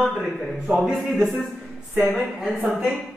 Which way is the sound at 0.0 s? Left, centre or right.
Centre.